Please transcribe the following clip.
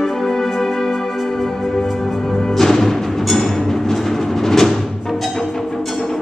(no speech)